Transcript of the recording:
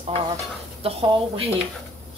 Are the hallway.